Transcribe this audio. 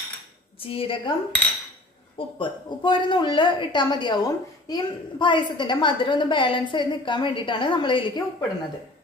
ജീരകം, ഉപ്പ്. ഉപ്പ് ഒരു നുള്ള് ഇട്ടാൽ മതിയാവും. ഈ പായസത്തിന്റെ മധുരം ഒന്ന് ബാലൻസ് ചെയ്ത് നിൽക്കാൻ വേണ്ടിയിട്ടാണ് നമ്മൾ ഇതിലേക്ക് ഉപ്പിടുന്നത്.